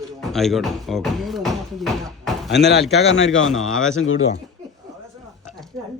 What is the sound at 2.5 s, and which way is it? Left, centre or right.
Speech, left.